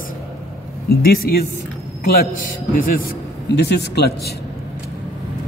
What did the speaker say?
This is clutch. This is clutch.